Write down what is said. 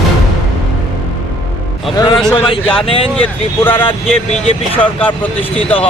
আপনারা সবাই জানেন যে ত্রিপুরা রাজ্যে বিজেপি সরকার প্রতিষ্ঠিত।